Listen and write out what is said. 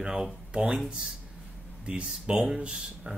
points, these bones.